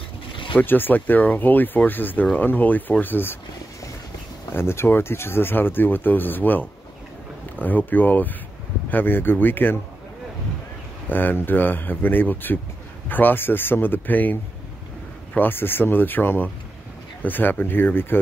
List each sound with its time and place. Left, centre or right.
0.6 s speech: left
4.6 s speech: left
7.6 s speech: left
11.1 s speech: left